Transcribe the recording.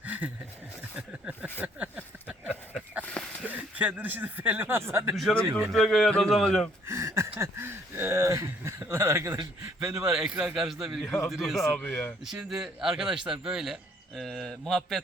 Kendini şimdi pehlivan zannediyor. Düşerim durduğu göğe kazanacağım. Lan arkadaş beni var ekran karşısında bir Ya dur güldürüyorsun. abi ya. Şimdi arkadaşlar böyle muhabbet.